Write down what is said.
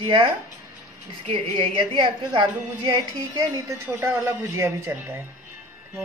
भुजिया इसके यदि आपके पास आलू भुजिया है ठीक है, नहीं तो छोटा वाला भुजिया भी चलता है।